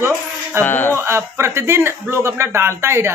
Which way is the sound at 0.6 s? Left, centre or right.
Left.